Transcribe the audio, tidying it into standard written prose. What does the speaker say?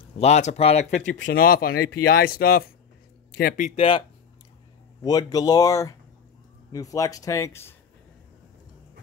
Lots of product, 50% off on API stuff. Can't beat that. Wood galore, new flex tanks.